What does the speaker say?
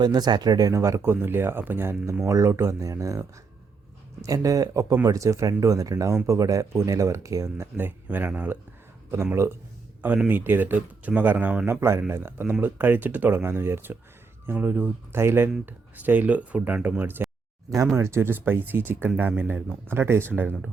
അപ്പോൾ ഇന്ന് സാറ്റർഡേ ആണ്, വർക്കൊന്നുമില്ല. അപ്പോൾ ഞാൻ ഇന്ന് മോളിലോട്ട് വന്നതാണ്. എന്റെ ഒപ്പം പഠിച്ച ഫ്രണ്ട് വന്നിട്ടുണ്ട്. അവൻ ഇപ്പോൾ ഇവിടെ പൂനെയിൽ വർക്ക് ചെയ്യുന്നത്. ഇവനാണ് ആൾ. അപ്പോൾ നമ്മൾ അവനെ മീറ്റ് ചെയ്തിട്ട് ചുമ്മാ കറങ്ങാൻ വന്ന പ്ലാൻ ഉണ്ടായിരുന്നു. അപ്പോൾ നമ്മൾ കഴിച്ചിട്ട് തുടങ്ങാമെന്ന് വിചാരിച്ചു. ഞങ്ങളൊരു തായ്ലൻഡ് സ്റ്റൈൽ ഫുഡാണ് കേട്ടോ മേടിച്ചത്. ഞാൻ മേടിച്ചൊരു സ്പൈസി ചിക്കൻ ഡാമിയൻ ആയിരുന്നു. നല്ല ടേസ്റ്റ് ഉണ്ടായിരുന്നു കേട്ടോ.